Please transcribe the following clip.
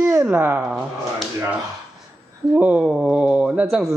啦！哎呀，哦，那这样子。